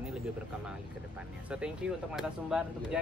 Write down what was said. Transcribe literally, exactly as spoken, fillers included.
Ini lebih berkembang lagi ke depannya. So thank you untuk Mata Sumbar, untuk.